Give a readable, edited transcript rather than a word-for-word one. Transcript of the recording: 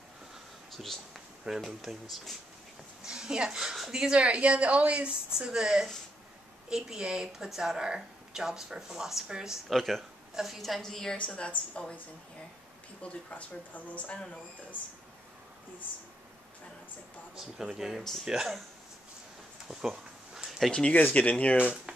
So just random things. Yeah, these are, yeah, they always, so the APA puts out our jobs for philosophers. Okay. A few times a year, so that's always in here. People do crossword puzzles. I don't know what these, I don't know, it's like boggle. Some kind of game. Words. Yeah. Oh, cool. And can you guys get in here?